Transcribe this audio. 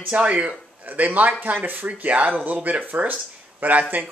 Tell you, they might kind of freak you out a little bit at first, but I think